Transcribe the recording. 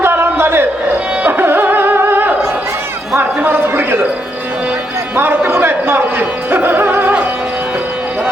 आराम झाले. मारुती महाराज पुढे गेलं. मारुती कुठे आहेत? मारुती.